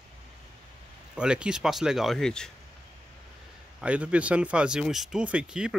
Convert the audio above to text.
Olha que espaço legal, gente. Aí eu tô pensando em fazer um estufa aqui pra